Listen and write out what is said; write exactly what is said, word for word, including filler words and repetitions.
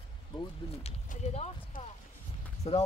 بود بنی. سلام.